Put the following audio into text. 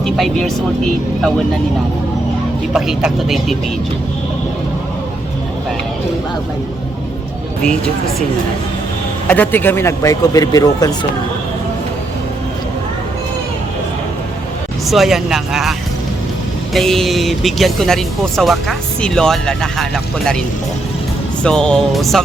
85 years old ti tawen na ni Nanang. Ipakita ko daytoy video. Bye. Bye-bye. Video ko si Nanang. Adda ti kami nagbay ko, birbirukan so. So, ayan na nga. Naibigyan ko na rin po sa wakas si Lola, nahanap ko na rin po. So, sa